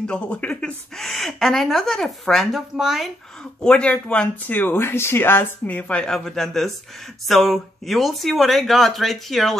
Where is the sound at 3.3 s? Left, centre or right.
Centre.